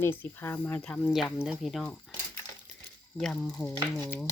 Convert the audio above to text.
ນີ້ຊິພາມາทำยำเด้อพี่น้อง ยำหูหมู